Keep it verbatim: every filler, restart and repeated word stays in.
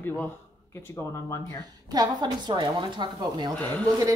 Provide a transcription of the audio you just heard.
Maybe we'll get you going on one here. Okay, I have a funny story. I want to talk about mail day. And we'll get